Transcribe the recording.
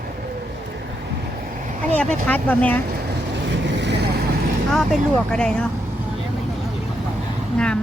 อันนี้เอาไปผัดบ่แม่ เอาไปลวกก็ได้เนาะ งาม